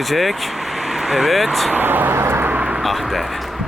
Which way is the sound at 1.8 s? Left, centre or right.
Right.